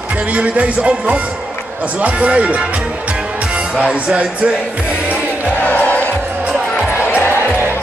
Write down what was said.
Kennen jullie deze ook nog? Dat is lang geleden. Wij zijn twee.